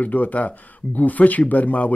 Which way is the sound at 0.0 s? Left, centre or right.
Left.